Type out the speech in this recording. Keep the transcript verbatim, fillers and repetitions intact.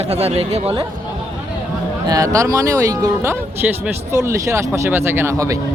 এক হাজার রেখে বলে, তার মানে ওই গরুটা শেষমেশ চল্লিশের আশপাশে বেচা কেনা হবে।